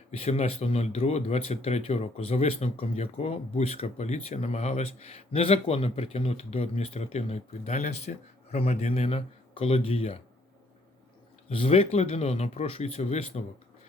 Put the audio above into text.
18.02.23 року, за висновком якого Буська поліція намагалась незаконно притягнути до адміністративної відповідальності громадянина Колодія. З викладеного напрошується висновок.